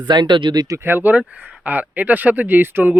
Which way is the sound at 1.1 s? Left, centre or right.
Right.